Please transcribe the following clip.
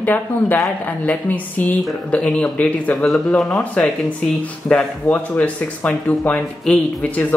Tap on that and let me see any update is available or not. So I can see that watchOS 6.2.8, which is